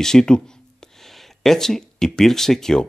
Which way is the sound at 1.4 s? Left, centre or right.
Centre.